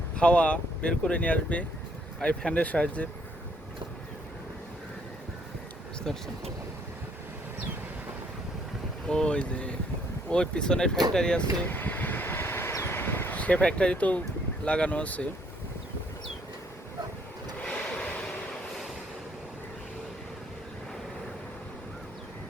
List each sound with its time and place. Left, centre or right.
0.2 s speech: left
6.1 s speech: centre
9.0 s speech: centre
11.7 s vehicle: left
12.8 s a sound: left
13.3 s speech: left
17.6 s vehicle: centre